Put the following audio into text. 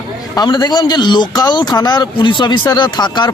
আমরা দেখলাম যে লোকাল থানার পুলিশ অফিসাররা থাকার